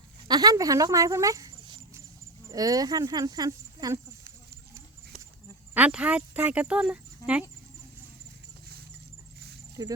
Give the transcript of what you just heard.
อ่ะ หันไปหาดอกไม้พุ่นไหม เออ หัน หัน หัน หัน อ่ะ ถ่ายกระต้นนะ ไหน ดูดู